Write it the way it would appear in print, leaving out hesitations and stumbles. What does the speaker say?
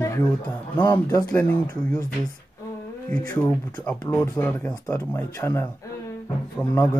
Computer. Now I'm just learning to use this YouTube to upload so that I can start my channel from now.